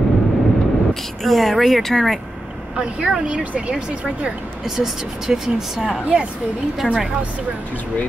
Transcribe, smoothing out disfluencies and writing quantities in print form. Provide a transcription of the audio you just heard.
Yeah, right here, turn right. On here, on the interstate. The interstate's right there. It says 15 south. Yes, baby. That's Turn right. Across the road.